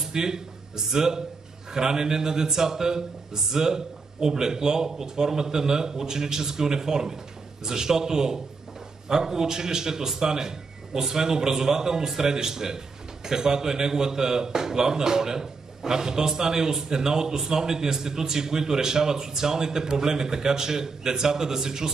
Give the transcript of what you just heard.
За хранене на децата, за облекло под формата на ученически униформи. Защото ако училището стане, освен образователно средище, каквато е неговата главна роля, ако то стане една от основните институции, които решават социалните проблеми, така че децата да се чувстват